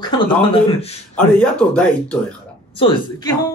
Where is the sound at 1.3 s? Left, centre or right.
Centre.